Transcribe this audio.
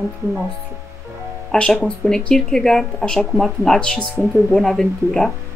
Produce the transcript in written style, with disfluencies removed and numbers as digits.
Nostru. Așa cum spune Kierkegaard, așa cum a tunat și Sfântul Bonaventura,